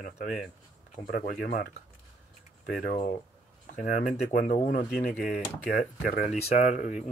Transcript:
Está bien, comprar cualquier marca. Pero generalmente cuando uno tiene que realizar